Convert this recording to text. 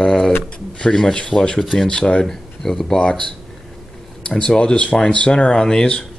pretty much flush with the inside of the box. And so I'll just find center on these.